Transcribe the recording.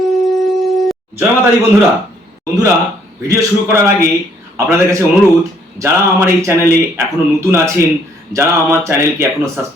জয় মাতাদি বন্ধুরা। বন্ধুরা, ভিডিও শুরু করার আগে আপনাদের কাছে অনুরোধ, যারা আমার এই চ্যানেলে এখনো নতুন আছেন, যারা আমার চ্যানেলকে এখনো